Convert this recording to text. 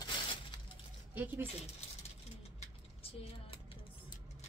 एक ही पीस है। 6, 8, 10।